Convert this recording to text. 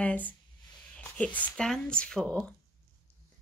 It stands for.